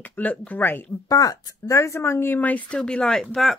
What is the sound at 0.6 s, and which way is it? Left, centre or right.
Speech, left.